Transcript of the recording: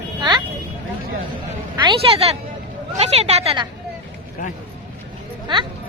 हा, 80,000. कसे आहेत दाताला? काय? हा.